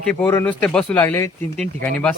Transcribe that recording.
की पोरं नुसते बसू लागले, तीन तीन ठिकाणी बस.